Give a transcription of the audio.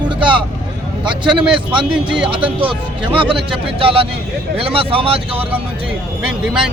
కూడా తక్షణమే స్పందించి అతనితో క్షమాపణ చెప్పించాలని వెలమ సామాజిక వర్గం నుంచి మేము డిమాండ్.